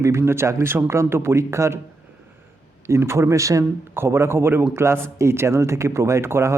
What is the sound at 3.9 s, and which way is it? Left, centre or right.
Speech, right.